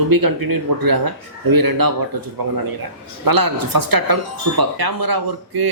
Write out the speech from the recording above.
B continue போட்டிருக்காங்க. Maybe ரெண்டாவது பாட்டு வச்சுருப்பாங்கன்னு நினைக்கிறேன். நல்லா இருந்துச்சு. First attempt super. Camera work.